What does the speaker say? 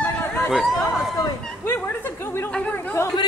Wait. Wait, where does it go? We don't know where it goes.